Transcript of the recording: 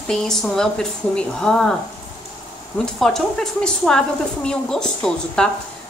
Tem isso, não é um perfume muito forte, é um perfume suave, é um perfuminho gostoso, tá?